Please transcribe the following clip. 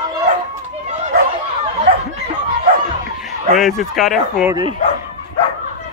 Esses caras é fogo, hein?